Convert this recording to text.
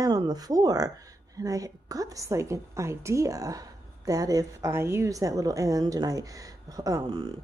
On the floor, and I got this like an idea that if I use that little end and I